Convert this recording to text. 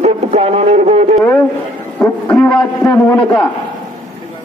ಕಾನೂನು ಇರ್ಬೋದು, ಸುಗ್ರೀವಾಜ್ಞೆ ಮೂಲಕ.